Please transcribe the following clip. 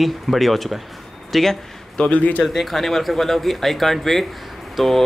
बढ़िया हो चुका है, ठीक है। तो अब जल्दी चलते हैं खाने वाला होगी, I can't wait. तो।